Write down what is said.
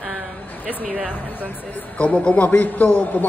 Es mi idea, entonces. ¿Cómo has visto, cómo